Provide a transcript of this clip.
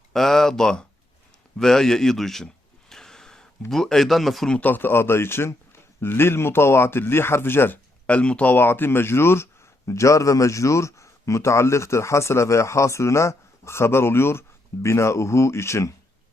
Ada veya yeidu için. Bu eydan mef'ul mutlaktı ada için. Lil mutavaati, li harfi cer. El mutavaati mecrur, car ve mecrur müteallıktır. Hasıla veya hasılına haber oluyor binauhu için.